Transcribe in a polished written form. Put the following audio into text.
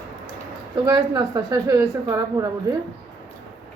তো গাইস, নাস্তা শেষ হয়ে গেছে করা মোটামুটি।